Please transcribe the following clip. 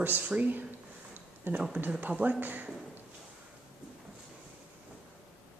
Free and open to the public.